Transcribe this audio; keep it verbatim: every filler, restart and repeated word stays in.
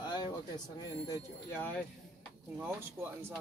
Ai wa kai sang en de jo yai ngau shko an sa.